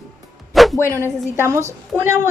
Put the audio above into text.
Bueno, necesitamos una